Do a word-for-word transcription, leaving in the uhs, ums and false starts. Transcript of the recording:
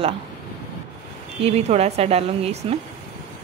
ये भी थोड़ा सा डालूंगी इसमें।